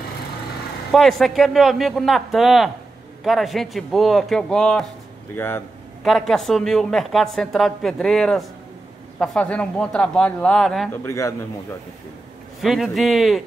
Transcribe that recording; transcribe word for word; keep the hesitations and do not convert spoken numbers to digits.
Pai, esse aqui é meu amigo Natan. Cara, gente boa, que eu gosto. Obrigado. Cara que assumiu o Mercado Central de Pedreiras. Tá fazendo um bom trabalho lá, né? Muito obrigado, meu irmão Joaquim Filho. Filho de...